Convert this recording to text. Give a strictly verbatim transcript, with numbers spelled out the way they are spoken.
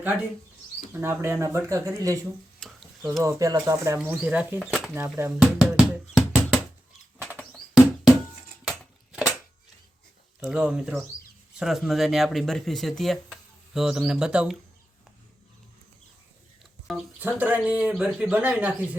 કાઢી અને આપણે એના બટકા કરી લઈશું. તો જો પહેલાં તો આપણે આમ ઊંધી રાખી અને આપણે આમ લઈ લેવું છે. તો જો મિત્રો, સરસ મજાની આપણી બરફી છે ત્યાં. જો તમને બતાવું, સંતરાની બરફી બનાવી નાખી છે.